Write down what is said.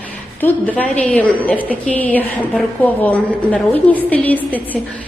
Тут двері в такій бароково-народній стилістиці.